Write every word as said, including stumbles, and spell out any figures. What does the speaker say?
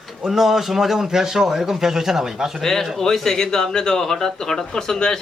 অন্য সময় যেমন ফ্রেশ হয় এরকম ফ্রেশ হয়েছে না ভাই, পাঁচশো টাকা। ফ্রেশ হয়েছে, কিন্তু আপনি তো হঠাৎ হঠাৎ করছেন তো।